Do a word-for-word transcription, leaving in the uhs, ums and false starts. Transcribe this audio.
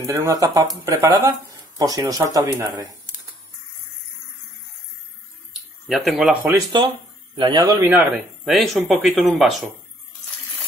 Tendré una tapa preparada por si nos salta el vinagre. Ya tengo el ajo listo, le añado el vinagre, ¿veis? Un poquito en un vaso.